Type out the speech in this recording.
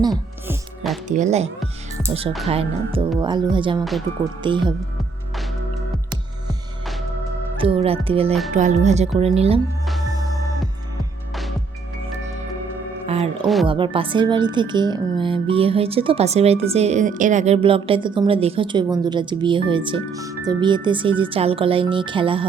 না রাত্রিবেলায়, ওসব খায় না, তো আলু ভাজা আমাকে একটু করতেই হবে। তো রাত্রিবেলা একটু আলু ভাজা করে নিলাম। আর ও আবার পাশের বাড়ি থেকে বিয়ে হয়েছে, তো পাশের বাড়িতে যে এর আগের ব্লগটায় তো তোমরা দেখেছো বন্ধুরা যে বিয়ে হয়েছে, তো বিয়েতে সেই যে চাল কলাই নিয়ে খেলা হয়।